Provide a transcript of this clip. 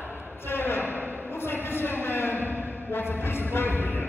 Tell you what, looks like this young man wants a piece of both of you.